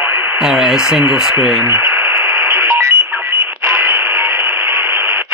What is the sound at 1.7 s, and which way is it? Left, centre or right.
Radio, right.